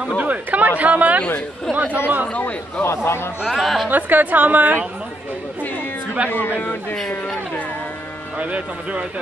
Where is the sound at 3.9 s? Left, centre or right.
Right.